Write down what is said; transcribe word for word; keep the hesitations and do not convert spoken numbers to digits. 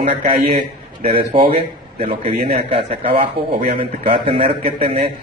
Una calle de desfogue de lo que viene acá hacia acá abajo, obviamente que va a tener que tener.